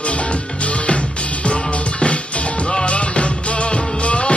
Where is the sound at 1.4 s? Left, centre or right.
Left.